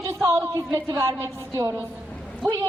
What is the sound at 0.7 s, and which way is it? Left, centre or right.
A woman's voice, right.